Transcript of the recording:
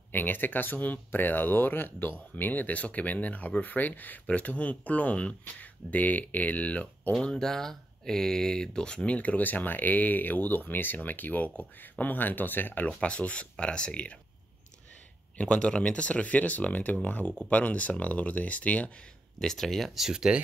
En este caso es un Predador 2000, de esos que venden Harbor Freight, pero esto es un clon de el Honda 2000, creo que se llama EU 2000 si no me equivoco. Vamos entonces a los pasos para seguir. En cuanto a herramientas se refiere, solamente vamos a ocupar un desarmador de estrella. Si ustedes